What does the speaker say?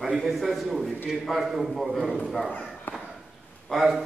Manifestazione che parte un po' da lontano. Parte.